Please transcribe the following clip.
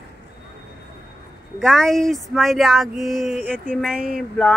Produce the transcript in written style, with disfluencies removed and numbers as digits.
Guys, मैले अघि यतिमै vlog.